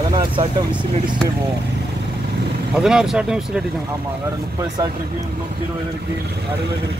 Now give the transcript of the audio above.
16 ஷாட்டை whistle அடிச்சுட்டே போவோம். 16 ஷாட்டும் whistle அடிக்கும். ஆமாம், வேறு 30 ஷாட் இருக்குது, 120 இருக்குது, 60 இருக்குது.